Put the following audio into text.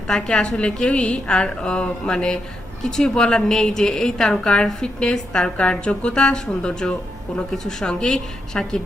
তাকে আসলে কেউই আর মানে কিছুই বলার নেই যে এই তারকার ফিটনেস, তারকার যোগ্যতা, সৌন্দর্য কোনো কিছুর সঙ্গেই শাকিব।